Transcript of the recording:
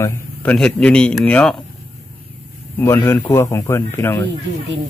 ເພິ່ນເຮັດຢູ່ນີ້ເນາະ ບ່ອນເຮືອນຄົວຂອງເພິ່ນພີ່ນ້ອງເອີຍ. ຢູ່ດິນ